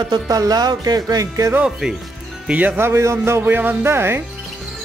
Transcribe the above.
Esto está al lado, que en qué dosis. Y ya sabéis dónde os voy a mandar, ¿eh?